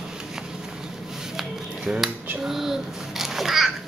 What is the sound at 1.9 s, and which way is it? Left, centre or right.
Dishes, centre.